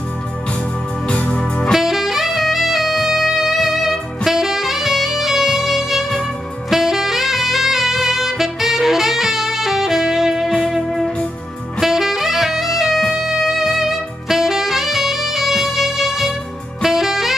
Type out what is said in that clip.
(no speech)